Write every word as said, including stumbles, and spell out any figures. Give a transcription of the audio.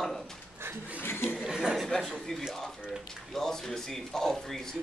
Them. In the special T V offer, you'll also receive all three super.